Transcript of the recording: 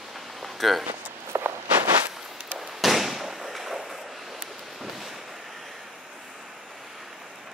Good.